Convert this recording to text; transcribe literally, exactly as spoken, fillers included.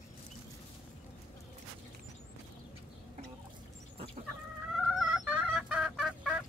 (no speech)